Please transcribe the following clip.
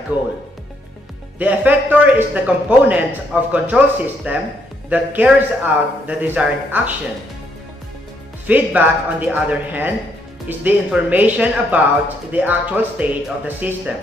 Goal. The effector is the component of control system that carries out the desired action. Feedback, on the other hand, is the information about the actual state of the system.